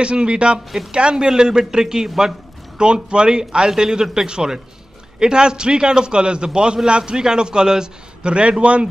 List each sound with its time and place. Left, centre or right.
0.0 s a man's voice: right